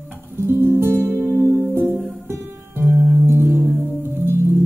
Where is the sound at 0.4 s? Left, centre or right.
Right.